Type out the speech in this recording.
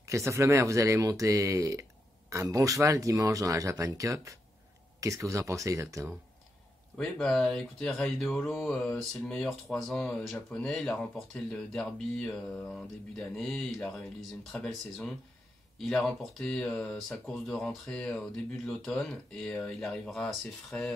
Christophe Lemaire, vous allez monter un bon cheval dimanche dans la Japan Cup. Qu'est-ce que vous en pensez exactement? Oui, bah écoutez, Rey de Holo, c'est le meilleur 3 ans japonais. Il a remporté le derby en début d'année. Il a réalisé une très belle saison. Il a remporté sa course de rentrée au début de l'automne et il arrivera assez frais.